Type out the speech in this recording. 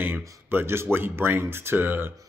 But just what he brings to